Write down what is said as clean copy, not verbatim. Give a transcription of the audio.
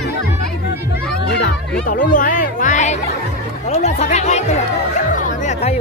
Mus tom lub luag, tom lub luag txog.